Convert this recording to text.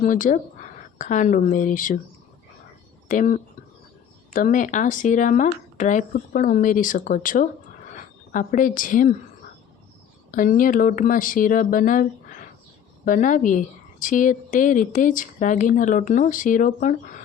મુજબ ખાંડ ઉમેરીશું. તેમ તમે આ શીરામાં ડ્રાયફ્રૂટ પણ ઉમેરી શકો છો. આપણે જેમ અન્ય લોટમાં શીરા બનાવીએ છીએ તે રીતે જ રાગીના લોટનો શીરો પણ.